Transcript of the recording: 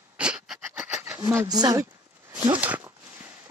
Marlboro. ነበርኩ።